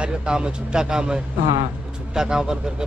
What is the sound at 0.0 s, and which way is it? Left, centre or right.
Speech, right.